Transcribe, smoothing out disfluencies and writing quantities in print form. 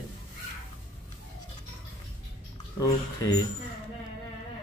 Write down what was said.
OK។